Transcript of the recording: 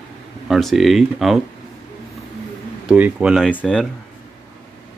RCA out to equalizer.